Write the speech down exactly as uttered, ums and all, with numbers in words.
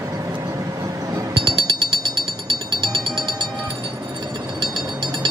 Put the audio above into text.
(no speech)